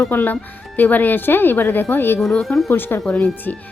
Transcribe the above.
করলাম। তো এবারে এসে এবারে দেখো এগুলো এখন পরিষ্কার করে নিচ্ছি।